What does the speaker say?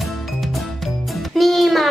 นี่มา